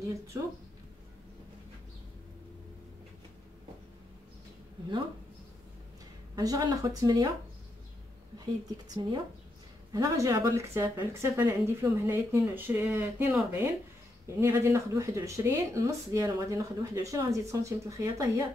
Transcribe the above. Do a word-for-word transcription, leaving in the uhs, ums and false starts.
ديال الثوب. هنا غنجي غناخذ ثمانية، نحيد ديك ثمانية. هنا غنجي نعبر الكتاف. على الكتاف أنا عندي فيهم هنايا اثنين وعشرين اثنين وأربعين، يعني غادي ناخذ واحد وعشرين، النص ديالهم غادي ناخذ واحد وعشرين، غنزيد سنتيم الخياطة هي.